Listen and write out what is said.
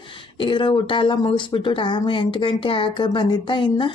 ಈಗ ಊಟ ಎಲ್ಲ ಮುಗಿಸ್ಬಿಟ್ಟು ಟೈಮ್ 8 ಗಂಟೆ ಆಗ ಬಂದಿತ್ತ. ಇನ್ನು.